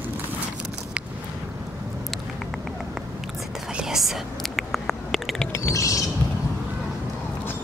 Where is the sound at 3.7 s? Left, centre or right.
Centre.